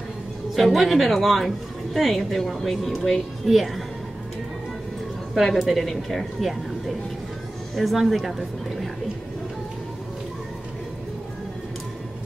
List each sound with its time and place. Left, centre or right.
0.6 s a woman's voice: centre
5.3 s a woman's voice: centre